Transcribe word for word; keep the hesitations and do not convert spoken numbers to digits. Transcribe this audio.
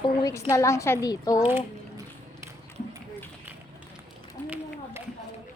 Two weeks na lang siya dito.